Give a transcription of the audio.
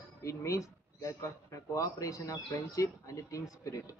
It means the cooperation of friendship and team spirit.